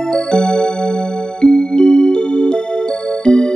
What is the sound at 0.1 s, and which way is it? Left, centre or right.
Music, left.